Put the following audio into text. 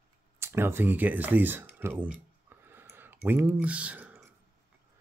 The other thing you get is these little wings.